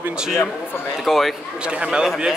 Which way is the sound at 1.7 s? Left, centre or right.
Centre.